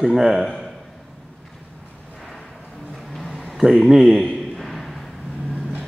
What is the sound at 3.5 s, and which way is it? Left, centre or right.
Speech, centre.